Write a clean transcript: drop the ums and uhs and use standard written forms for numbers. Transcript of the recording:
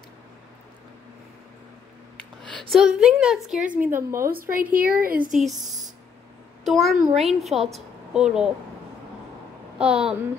So the thing that scares me the most right here is the storm rainfall total.